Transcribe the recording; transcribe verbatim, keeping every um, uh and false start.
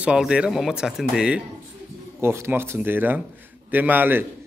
Sual deyirəm, amma çətin deyil. Qorxutmaq üçün deyirəm. Deməli,